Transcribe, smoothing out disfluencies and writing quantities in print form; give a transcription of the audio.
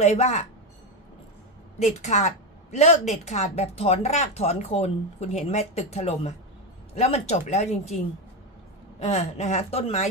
เลยว่า เด็ดขาดเลิกเด็ดขาดแบบถอนรากถอนโคนคุณเห็นไหมตึกถล่มอ่ะ แล้วมันจบแล้วจริงๆนะคะต้นไม้